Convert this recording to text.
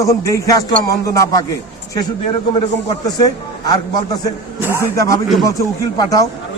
যখন দেখে আসলাম অন্ধ না পাকে, সে শুধু এরকম এরকম করতেছে আর বলতেছে, সুস্মিতা ভাবিকে বলছে উকিল পাঠাও।